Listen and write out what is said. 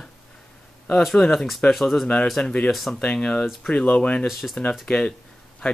It's really nothing special. It doesn't matter. It's NVIDIA something. It's pretty low end. It's just enough to get high